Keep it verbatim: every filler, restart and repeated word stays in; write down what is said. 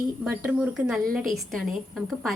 ഈ ബട്ടർ മുറുക്ക് നല്ല ടേസ്റ്റാണ്. നമുക്ക് പല.